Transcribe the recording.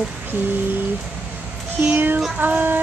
P Q R.